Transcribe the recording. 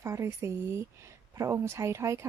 ฟาริสี พระองค์ใช้ถ้อยค